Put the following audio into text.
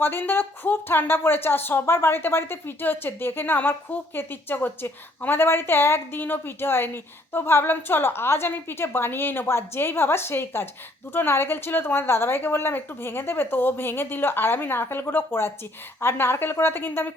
কদিন ধরে খুব ঠান্ডা পড়েছে আর সবার বাড়িতে বাড়িতে পিঠে হচ্ছে, দেখে না আমার খুব খেতে ইচ্ছা করছে। আমাদের বাড়িতে একদিনও পিঠে হয়নি, তো ভাবলাম চলো আজ আমি পিঠে বানিয়েই নেবো। আর যেই ভাবা সেই কাজ। দুটো নারকেল ছিল, তোমার দাদাভাইকে বললাম একটু ভেঙে দেবে, তো ও ভেঙে দিল। আর আমি নারকেলগুলো কোড়াচ্ছি। আর নারকেল কোড়াতে কিন্তু আমি